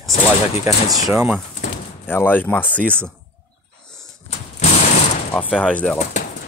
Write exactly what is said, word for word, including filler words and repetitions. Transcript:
Essa laje aqui que a gente chama é a laje maciça. Olha a ferragem dela, ó.